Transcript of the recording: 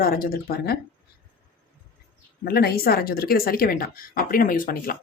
அரைஞ்சு வந்திருக்கு பாருங்கள். நல்லா நைஸாக அரைஞ்சு வந்திருக்கு. இதை சலிக்க வேண்டாம், அப்படி நம்ம யூஸ் பண்ணிக்கலாம்.